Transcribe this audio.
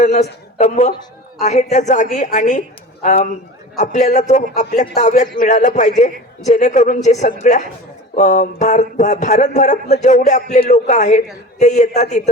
स्तंभ आहे त्या जागी आणि आपल्याला तो आपल्या ताब्यात मिळाला पाहिजे, जेणेकरून जे सगळ्या भारतभरातनं जेवढे आपले लोक आहेत ते येतात इथं.